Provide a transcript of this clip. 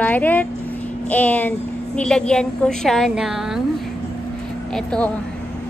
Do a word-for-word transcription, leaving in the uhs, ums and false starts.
It. And nilagyan ko siya ng ito.